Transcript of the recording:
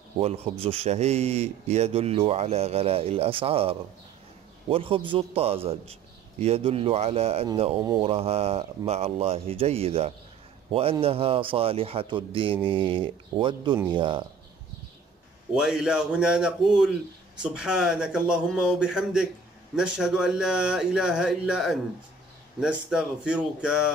والخبز الشهي يدل على غلاء الأسعار، والخبز الطازج يدل على أن أمورها مع الله جيدة، وأنها صالحة الدين والدنيا. وإلى هنا نقول سبحانك اللهم وبحمدك، نشهد أن لا إله إلا أنت، نستغفرك.